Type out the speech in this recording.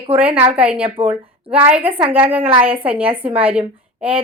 കുറേ നാൾ കഴിഞ്ഞപ്പോൾ ഗായക സംഘാംഗങ്ങളായ സന്യാസിമാരും.